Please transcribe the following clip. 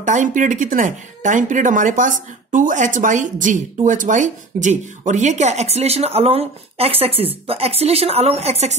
Time period कितना है, time period हमारे पास 2h by g, 2h by g। और ये क्या है, acceleration along x axis. तो acceleration along x axis.